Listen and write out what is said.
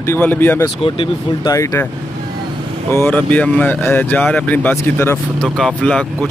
वाले भी यहाँ पे सिक्योरिटी भी फुल टाइट है। और अभी हम जा रहे हैं अपनी बस की तरफ, तो काफिला कुछ।